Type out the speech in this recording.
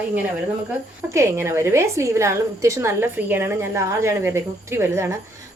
ഇങ്ങനെ വരും നമുക്ക്. ഓക്കെ, ഇങ്ങനെ വരുവേ. സ്ലീവിലാണെങ്കിലും അത്യാവശ്യം നല്ല ഫ്രീ ആണ്. ഞാൻ ലാർജാണ് വരുന്നത്, ഒത്തിരി വലുതാണ്.